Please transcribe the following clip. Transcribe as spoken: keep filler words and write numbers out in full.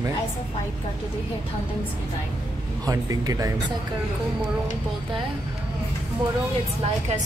ऐसा फाइट करते थे हेड हंटिंग के टाइम। हंटिंग के टाइम। ऐसा कर को मोरोंग बोलता है। Morung it's like.